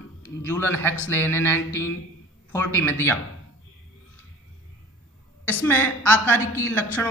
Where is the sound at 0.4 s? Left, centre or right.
Centre.